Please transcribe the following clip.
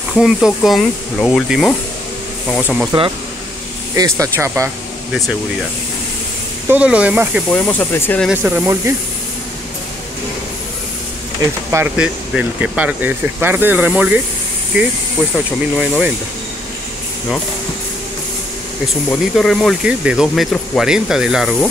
Junto con lo último, vamos a mostrar esta chapa de seguridad. Todo lo demás que podemos apreciar en este remolque es parte del remolque que cuesta 8.990, ¿no? Es un bonito remolque de 2 metros 40 de largo.